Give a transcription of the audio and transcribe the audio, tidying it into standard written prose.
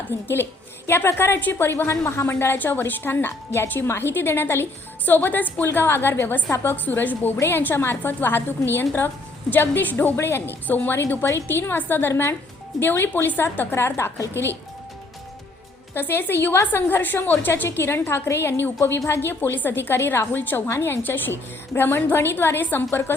स्वाधीन केले. या प्रकाराची परिवहन महामंडळाच्या वरिष्ठांना याची माहिती देण्यात आली. सोबतच पुलगाव आगार व्यवस्थापक सूरज बोबडे यांच्या मार्फत वाहतूक नियंत्रक जगदीश ढोबळे यांनी सोमवारी दुपारी 3 वाजता दरम्यान देवळी पोलिसात तक्रार दाखल केली. तसेच युवा संघर्ष मोर्चाचे किरण ठाकरे यांनी उपविभागीय पोलीस अधिकारी राहुल चव्हाण यांच्याशी भ्रमणध्वनीद्वारे संपर्क.